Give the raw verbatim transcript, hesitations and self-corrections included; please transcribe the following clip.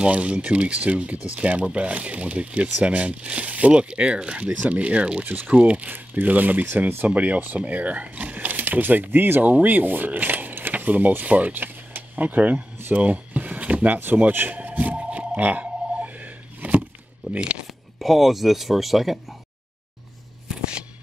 Longer than two weeks to get this camera back once it gets sent in. But look, air. They sent me air, which is cool because I'm gonna be sending somebody else some air. Looks like these are reorders for the most part. Okay, so not so much. Ah, let me pause this for a second.